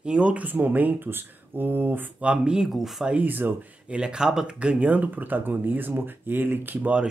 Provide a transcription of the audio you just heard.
Em outros momentos, o amigo, o Faisal, ele acaba ganhando protagonismo, ele que mora